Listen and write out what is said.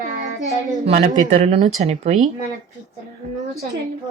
మన పితరులను చనిపోయి. మన పితరులను.